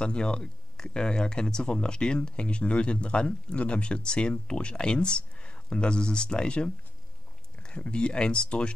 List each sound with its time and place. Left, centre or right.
0.0 s speech: centre